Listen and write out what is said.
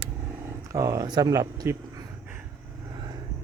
ก็สำหรับคลิป